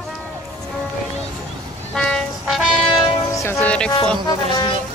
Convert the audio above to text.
Possiamo sedere qua.